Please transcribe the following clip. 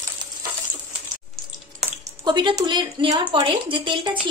কপিটা তুলে নেওয়ার পরে যে তেলটা ছিল